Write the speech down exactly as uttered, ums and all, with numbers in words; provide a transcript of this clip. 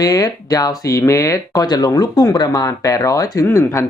มตร ยาว สี่ เมตร ก็จะลงลูกกุ้งประมาณ แปดร้อย ถึง หนึ่งพัน